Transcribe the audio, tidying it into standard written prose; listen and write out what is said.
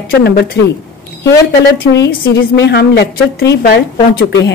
Lecture number 3 hair colour theory series में हम lecture 3 पर पहुंच चुके हैं।